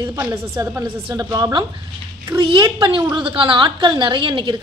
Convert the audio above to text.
இது பண்ணல சிஸ்டர், அது பண்ணல சிஸ்டர்ன்ற ப்ராப்ளம் க்ரியேட் பண்ணி விடுறதுக்கான ஆட்கள் நிறைய இன்றைக்கி.